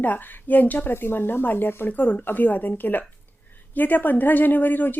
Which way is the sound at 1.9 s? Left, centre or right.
Left.